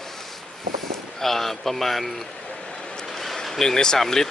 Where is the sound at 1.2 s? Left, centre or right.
Centre.